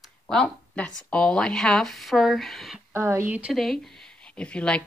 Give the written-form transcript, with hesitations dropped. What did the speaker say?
Well, that's all I have for you today. If you like